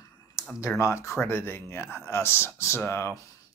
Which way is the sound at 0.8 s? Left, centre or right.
Left.